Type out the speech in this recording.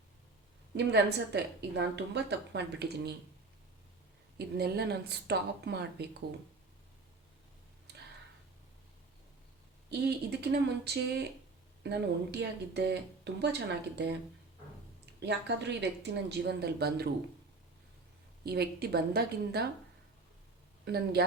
ನಿಮ್ಗೆ ಅನ್ಸತ್ತೆ, ಇದು ನಾನು ತುಂಬ ತಪ್ಪು ಮಾಡಿಬಿಟ್ಟಿದ್ದೀನಿ, ಇದನ್ನೆಲ್ಲ ನಾನು ಸ್ಟಾಪ್ ಮಾಡಬೇಕು. ಇದಕ್ಕಿಂತ ಮುಂಚೆ ನಾನು ಒಂಟಿಯಾಗಿದ್ದೆ, ತುಂಬ ಚೆನ್ನಾಗಿದ್ದೆ, ಯಾಕಾದರೂ ಈ ವ್ಯಕ್ತಿ ನನ್ನ ಜೀವನದಲ್ಲಿ ಬಂದರು, ಈ ವ್ಯಕ್ತಿ ಬಂದಾಗಿಂದ ನನಗೆ.